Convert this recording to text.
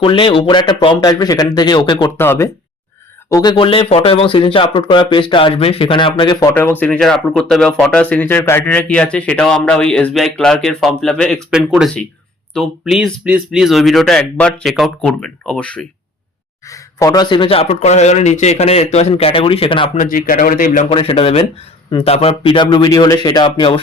করলে উপরে একটা প্রম্পট আসবে, সেখান থেকে ওকে করতে হবে। ওকে করলে ফটো এবং সিগনেচার আপলোড করার পেজটা আসবে। সেখানে আপনাকে ফটো এবং সিগনেচার আপলোড করতে হবে। ফটো আর সিগনেচার ক্রাইটেরিয়া কি আছে, সেটাও আমরা ওই এসবিআই ক্লার্কের ফর্ম ফিল আপে এক্সপ্লেন করেছি। তো please please please ওই ভিডিওটা একবার চেক আউট করবেন অবশ্যই। ফটো আর সিগনেচার আপলোড করা হয়ে গেলে নিচে এখানে দেখতে পাচ্ছেন ক্যাটাগরি, সেখানে আপনার যে ক্যাটাগরি থেকে বিলং করেন সেটা দেবেন। তারপর পিডাব্লিউবিডি হলে সেটা আপনি অবশ্যই।